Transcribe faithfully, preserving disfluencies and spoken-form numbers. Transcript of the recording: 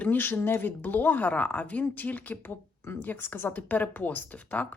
Верніше, не від блогера, а він тільки, по, як сказати, перепостив, так?